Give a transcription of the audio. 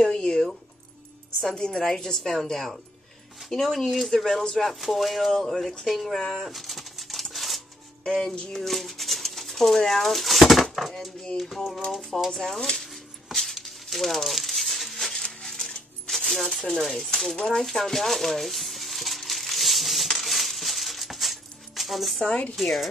Show you something that I just found out. You know when you use the Reynolds wrap foil or the cling wrap and you pull it out and the whole roll falls out? Well, not so nice. Well, what I found out was on the side here,